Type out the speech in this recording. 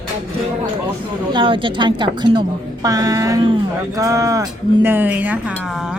เราจะทานกับขนมปัง แล้วก็เนยนะคะ